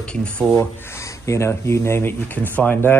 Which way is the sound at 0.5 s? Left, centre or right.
Left.